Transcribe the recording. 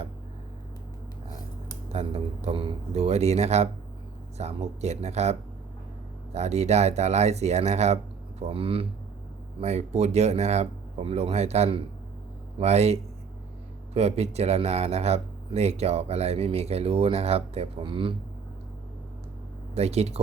ท่านตรงดูให้ดีนะครับ367นะครับ ตาดีได้ตาร้ายเสียนะครับ ผม ไม่พูดเยอะนะครับ ผมลงให้ท่าน ไว้ เพื่อพิจารณานะครับ เลขจะออกอะไรไม่มีใครรู้นะครับ แต่ผม ได้คิด